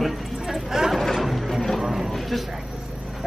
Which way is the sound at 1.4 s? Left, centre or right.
Centre.